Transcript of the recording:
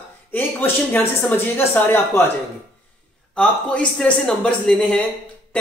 एक क्वेश्चन ध्यान से समझिएगा, सारे आपको आ जाएंगे। आपको इस तरह से नंबर्स लेने हैं।